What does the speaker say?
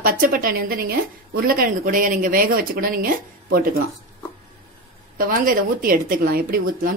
பச்சை பட்டாணி வந்து நீங்கள் உருளைக்கிழங்கு கூட நீங்கள் வேக வச்சு கூட நீங்கள் போட்டுக்கலாம். இப்போ வாங்க இதை ஊற்றி எடுத்துக்கலாம். எப்படி ஊற்றலாம்.